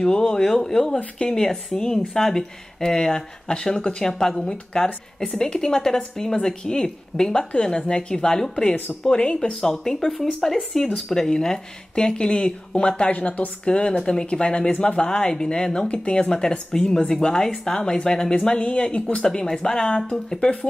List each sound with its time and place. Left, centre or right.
0.0 s speech: left
9.6 s speech: centre
13.1 s a woman's voice: left
13.7 s speech: left
19.2 s speech: centre